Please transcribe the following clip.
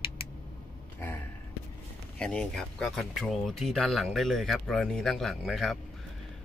แค่นี้เองครับ ก็ control ที่ด้านหลังได้เลยครับ กรณีด้านหลังนะครับ